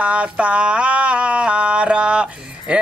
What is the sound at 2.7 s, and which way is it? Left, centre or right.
Music, right.